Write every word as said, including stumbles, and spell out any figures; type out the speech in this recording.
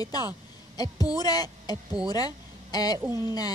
Eppure, eppure è un